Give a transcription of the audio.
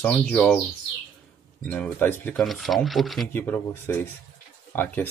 De ovos, né? Vou estar explicando só um pouquinho aqui para vocês a questão.